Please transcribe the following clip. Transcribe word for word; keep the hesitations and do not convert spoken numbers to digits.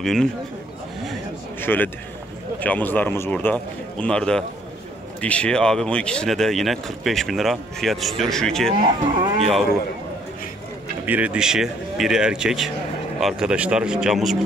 Abimin şöyle camızlarımız burada. Bunlar da dişi. Abim o ikisine de yine kırk beş bin lira fiyat istiyor. Şu iki yavru. Biri dişi, biri erkek. Arkadaşlar camız.